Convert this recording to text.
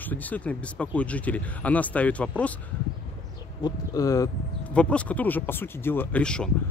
Что действительно беспокоит жителей. Она ставит вопрос, вот, вопрос, который уже, по сути дела, решен.